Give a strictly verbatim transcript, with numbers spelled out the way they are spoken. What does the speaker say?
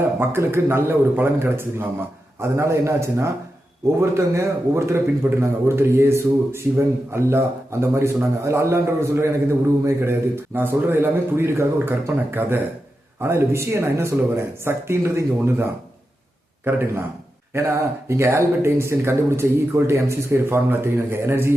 மக்களுக்கு நல்ல ஒரு பலன் கிடைச்சதுங்களாமா. அதனால என்ன ஆச்சுன்னா, ஒவ்வொருத்தவங்க ஒவ்வொருத்தரை பின்பற்றினாங்க. ஒருத்தர் இயேசு, சிவன், அல்லா அந்த மாதிரி சொன்னாங்க. அதில் அல்லான்றவர் சொல்ற எனக்கு இந்த உருவமே கிடையாது. நான் சொல்றது எல்லாமே புரியறதுக்காக ஒரு கற்பனை கதை. ஆனால் இதுல விஷயம் நான் என்ன சொல்ல வரேன், சக்தின்றது இங்க ஒண்ணுதான், கரெக்டுங்களா? ஏன்னா இங்க ஆல்பர்ட் ஐன்ஸ்டைன் கண்டுபிடிச்ச equal to M C square formula தெரியும். எனர்ஜி.